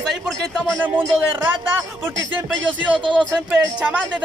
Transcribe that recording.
¿Sabéis por qué estamos en el mundo de rata? Porque siempre yo he sido todo siempre el chamán desde